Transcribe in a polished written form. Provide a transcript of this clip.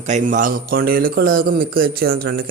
Bank അക്കൗണ്ടിലേക്കുള്ളതൊക്കെ മിക്ക വെച്ച് തന്നിട്ടുണ്ട്.